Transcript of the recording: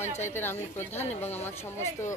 পঞ্চায়েতের আমি প্রধান এবং আমার সমস্ত